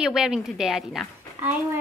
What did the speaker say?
You're wearing today, Adina? I'm